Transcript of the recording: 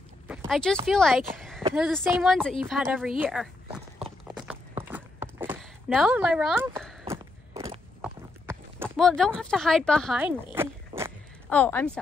I just feel like they're the same ones that you've had every year. No, am I wrong? Well, don't have to hide behind me. Oh, I'm sorry.